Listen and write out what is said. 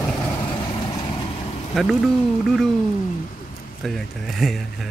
Đu đu, đu đu. Tơ, tơ.